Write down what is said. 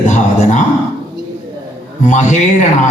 ധാതന മഹേരണ.